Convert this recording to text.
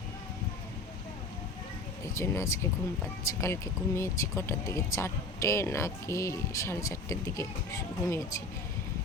এই জন্য আজকে ঘুম পাচ্ছে। কালকে ঘুমিয়েছি কটার দিকে, 4টে নাকি 4:30-এর দিকে ঘুমিয়েছি।